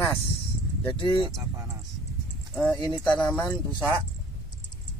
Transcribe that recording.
Panas. Jadi Cuaca panas. Ini tanaman rusak.